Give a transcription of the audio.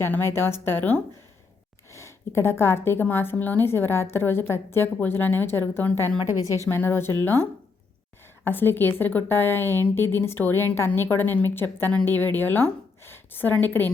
జనం అయితే వస్తారు. ఇక్కడ కార్తీక మాసంలోని శివరాత్రి రోజు ప్రత్యేక పూజలు అనేవి జరుగుతూ ఉంటాయి అన్నమాట విశేషమైన రోజుల్లో. అసలు ఈ కీసరగుట్ట ఏంటి, దీని స్టోరీ ఏంటి అన్నీ కూడా నేను మీకు చెప్తానండి ఈ వీడియోలో. చూసారండి, ఇక్కడ.